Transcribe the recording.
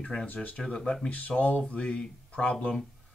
Transistor that let me solve the problem.